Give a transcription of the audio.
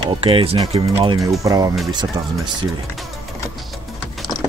OK, s nejakými malými úpravami by sa tam zmestili.